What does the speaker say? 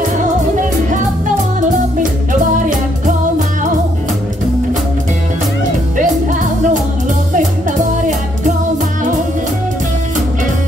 Didn't have no one to love me, nobody I could call my own. Didn't have no one to love me, nobody I could call my own.